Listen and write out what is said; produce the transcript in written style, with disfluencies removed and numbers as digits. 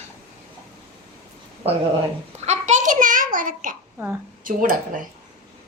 ഭഗവാൻ. അപ്പയ്ക്ക് ഞാൻ കൊടുക്കാം. ആ. ചൂടാക്കണേ.